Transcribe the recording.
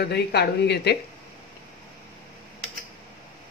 दही काढून घेते.